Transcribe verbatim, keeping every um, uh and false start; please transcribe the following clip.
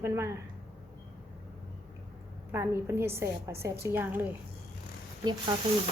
เพิ่นมา ร้านนี้เพิ่นเฮ็ดแซ่บค่ะแซ่บซุอย่างเลย เรียกเขาทางนี้.